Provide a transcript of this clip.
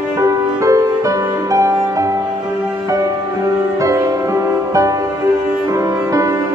(no speech)